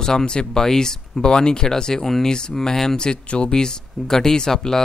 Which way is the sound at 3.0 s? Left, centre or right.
Left.